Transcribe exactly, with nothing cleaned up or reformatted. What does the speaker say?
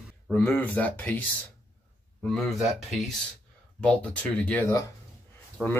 Remove that piece, remove that piece, bolt the two together, remove